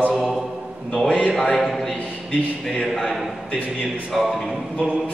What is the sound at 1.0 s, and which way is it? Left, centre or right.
Speech, left.